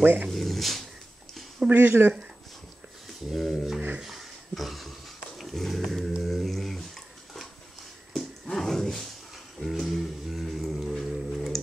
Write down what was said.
Ouais. Oblige-le.